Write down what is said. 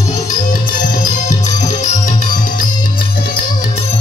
(no speech)